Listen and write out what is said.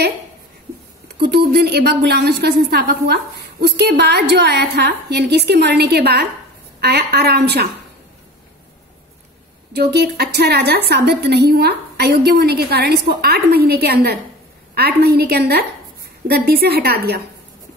कुतुबुद्दीन ऐबक गुलाम वंश का संस्थापक हुआ। उसके बाद जो आया था, यानी कि इसके मरने के बाद आया आराम शाह, जो कि एक अच्छा राजा साबित नहीं हुआ। अयोग्य होने के कारण इसको 8 महीने के अंदर गद्दी से हटा दिया।